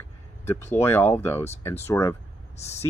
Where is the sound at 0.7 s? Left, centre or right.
Centre.